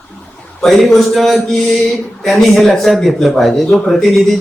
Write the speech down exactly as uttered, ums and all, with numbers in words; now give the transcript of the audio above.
पहिली गोष्ट की त्यांनी हे लक्षात घेतलं पाहिजे, जो प्रतिनिधी.